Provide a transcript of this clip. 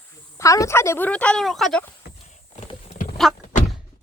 바로 차 내부로 타도록 하죠.